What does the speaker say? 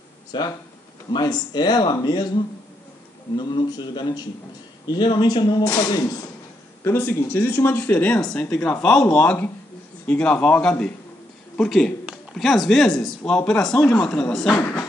Certo? Mas ela mesmo não preciso garantir. E geralmente eu não vou fazer isso. Pelo seguinte, existe uma diferença entre gravar o log e gravar o HD. Por quê? Porque às vezes a operação de uma transação